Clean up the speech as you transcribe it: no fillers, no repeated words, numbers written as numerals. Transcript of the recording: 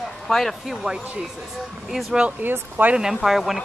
Quite a few white cheeses. Israel is quite an empire when it